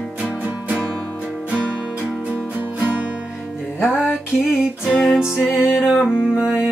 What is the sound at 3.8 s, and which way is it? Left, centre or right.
Music, centre.